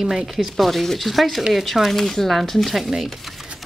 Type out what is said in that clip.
Make his body, which is basically a Chinese lantern technique.